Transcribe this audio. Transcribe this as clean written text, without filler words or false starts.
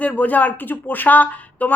বোঝাও। আর কিছু পোষা তোমার।